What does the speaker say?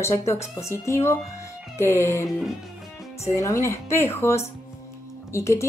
Proyecto expositivo que se denomina Espejos y que tiene